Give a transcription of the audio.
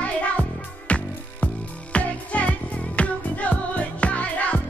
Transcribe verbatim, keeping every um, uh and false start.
It out. Take a chance, you can do it, try it out.